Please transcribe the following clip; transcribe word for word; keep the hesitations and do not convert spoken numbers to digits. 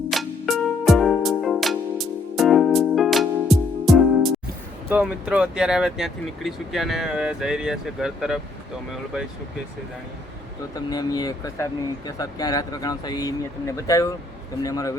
તો મિત્રો, અત્યારે હવે ત્યાંથી નીકળી ચૂક્યા અને હવે જઈ રહ્યા છે ઘર તરફ. તો મેહુલભાઈ શું કહેશે જાણીએ. તો તમને અમે કસાબની કસાબ ક્યાં રાત રોકાણ છે એ મેં તમને બતાવ્યું. તમને અમારો.